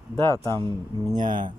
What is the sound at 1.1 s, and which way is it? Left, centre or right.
Speech, right.